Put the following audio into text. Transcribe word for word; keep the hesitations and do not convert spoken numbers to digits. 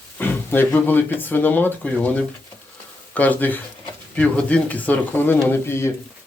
Якби були під свиноматкою, вони б кожних півгодинки, сорок хвилин вони б її.